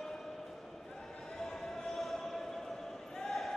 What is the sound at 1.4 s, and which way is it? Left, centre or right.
Basketball bounce, centre.